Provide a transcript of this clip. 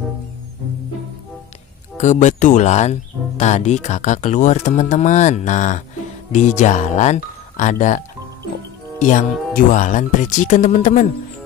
Kebetulan tadi kakak keluar teman-teman. Nah, di jalan ada yang jualan fried chicken teman-teman.